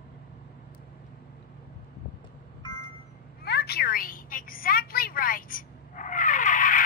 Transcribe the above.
Mercury. Exactly right.